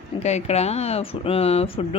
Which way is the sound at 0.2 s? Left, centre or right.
Left.